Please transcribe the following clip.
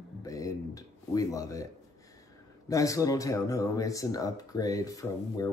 And we love it. Nice little townhome. It's an upgrade from where